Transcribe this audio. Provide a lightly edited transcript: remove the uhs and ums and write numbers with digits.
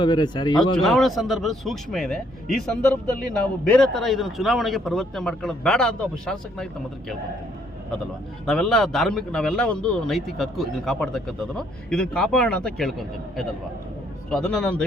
ಬೇರೆ ಸರ್. ಅದು ಚುನಾವಣೆ ಸಂದರ್ಭದಲ್ಲಿ ಸೂಕ್ಷ್ಮ ಇದೆ. ಈ ಸಂದರ್ಭದಲ್ಲಿ ನಾವು ಬೇರೆ ಥರ ಇದನ್ನು ಚುನಾವಣೆಗೆ ಪರಿವರ್ತನೆ ಮಾಡ್ಕೊಳ್ಳೋದು ಬೇಡ ಅಂತ ಒಬ್ಬ ಶಾಸಕನಾಗಿ ತಮ್ಮ ಹತ್ರ ಕೇಳ್ಕೊತೀನಿ, ಅದಲ್ವಾ? ನಾವೆಲ್ಲ ಧಾರ್ಮಿಕ, ನಾವೆಲ್ಲ ಒಂದು ನೈತಿಕ ಹಕ್ಕು ಇದನ್ನು ಕಾಪಾಡ್ತಕ್ಕಂಥದ್ದನ್ನು, ಇದನ್ನು ಕಾಪಾಡೋಣ ಅಂತ ಕೇಳ್ಕೊತೀನಿ, ಆಯ್ತಲ್ವಾ? ಸೊ ಅದನ್ನು ನಾನು.